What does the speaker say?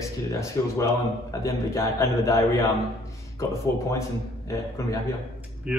Executed our skills well, and at the end of the game, end of the day, we got the 4 points, and yeah, couldn't be happier.